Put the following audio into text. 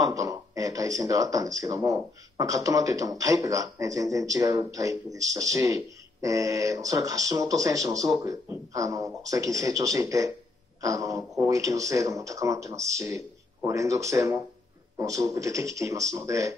ンとの対戦ではあったんですけども、カットマンといってもタイプが全然違うタイプでしたし、おそらく橋本選手もすごくここ最近成長していて、攻撃の精度も高まってますし、こう連続性もすごく出てきていますので。